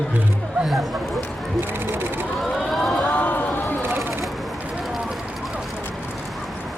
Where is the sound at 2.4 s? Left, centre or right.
Centre.